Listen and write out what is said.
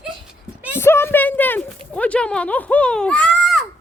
Son benden. Kocaman. Oho.